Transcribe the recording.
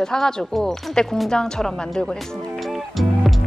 사가지고 한때 공장처럼 만들곤 했습니다.